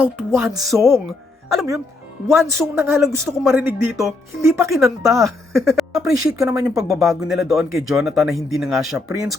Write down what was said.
One song. Alam mo yun, one song na nga lang gusto ko marinig dito, hindi pa kinanta. Appreciate ko naman yung pagbabago nila doon kay Jonathan na hindi na nga siya prince.